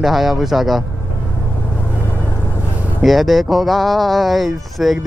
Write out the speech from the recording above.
Hayabusa का। ये देखो गाइस, एक।